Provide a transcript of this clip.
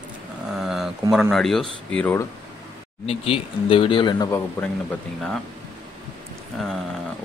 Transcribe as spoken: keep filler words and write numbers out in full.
Kumaran audios, Erode. இன்றைக்கி இந்த வீடியோவில் என்ன பார்க்க போகிறீங்கன்னு பார்த்தீங்கன்னா,